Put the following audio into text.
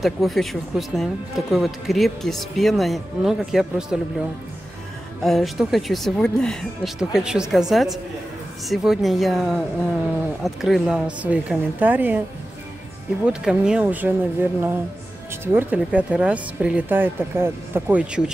Это кофе очень вкусный, такой вот крепкий, с пеной, ну, как я просто люблю. Что хочу сегодня, что хочу сказать. Сегодня я открыла свои комментарии, и вот ко мне уже, наверное, четвертый или пятый раз прилетает такое чучело.